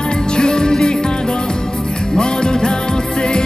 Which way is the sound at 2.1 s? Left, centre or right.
Centre.